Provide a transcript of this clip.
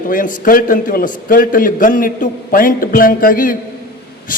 ಅಥವಾ ಏನು ಸ್ಕರ್ಟ್ ಅಂತೀವಲ್ಲ, ಸ್ಕರ್ಟಲ್ಲಿ ಗನ್ ಇಟ್ಟು ಪಾಯಿಂಟ್ ಬ್ಲ್ಯಾಂಕ್ ಆಗಿ.